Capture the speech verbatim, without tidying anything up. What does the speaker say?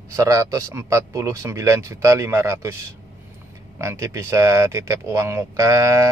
seratus empat puluh sembilan juta lima ratus. Nanti bisa titip uang muka.